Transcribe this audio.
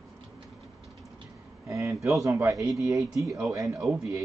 And Bill's owned by ADADONOVA.